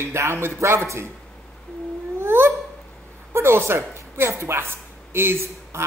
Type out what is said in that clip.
Down with gravity. But also, we have to ask, is